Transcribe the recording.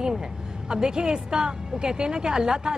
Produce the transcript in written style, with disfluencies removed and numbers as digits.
है। अब देखिए, इसका वो कहते हैं ना कि अल्लाह ताला।